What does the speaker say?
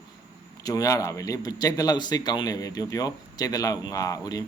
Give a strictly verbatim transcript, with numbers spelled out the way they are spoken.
ကြုံရတာပဲလေ။ကြိုက်တဲ့လောက်စိတ်ကောင်းတယ်ပဲပြောပြောကြိုက်တဲ့လောက်ငါဟိုဒင်း။